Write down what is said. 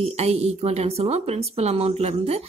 equal சொல்லுவோம். Principal அமௌண்ட்லேருந்து.